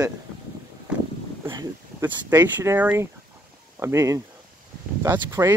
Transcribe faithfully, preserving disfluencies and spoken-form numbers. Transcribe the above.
That's stationary. I mean, that's crazy.